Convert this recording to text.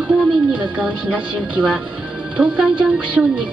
方面に向かう東行きは東海ジャンクションに。